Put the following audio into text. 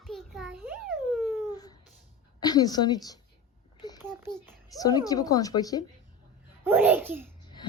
Pika. Sonic. Pika pika. Sonic gibi konuş bakayım. 12.